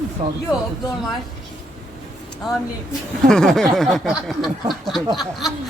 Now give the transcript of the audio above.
Yok, normal. Hamileyim.